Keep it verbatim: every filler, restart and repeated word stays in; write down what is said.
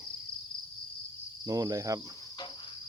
นู่นเลยครับ